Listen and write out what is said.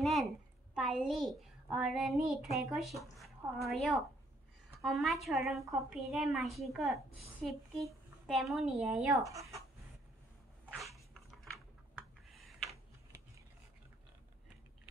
빨리 어른이 되고 싶어요. 엄마처럼 커피를 마시고 싶기 때문이에요.